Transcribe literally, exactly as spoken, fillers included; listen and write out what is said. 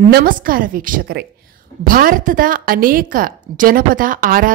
ನಮಸ್ಕಾರ ವೀಕ್ಷಕರೇ, ಭಾರತದ ಅನೇಕ ಜನಪದ ಆರಾಧನೆ.